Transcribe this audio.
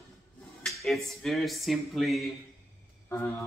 It's very simply.